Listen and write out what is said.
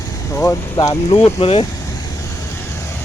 โอ้ด่านลูดมาเลย